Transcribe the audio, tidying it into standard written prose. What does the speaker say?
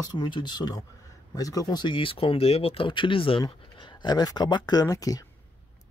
Gosto muito disso não. Mas o que eu consegui esconder, eu vou estar utilizando. Aí vai ficar bacana aqui.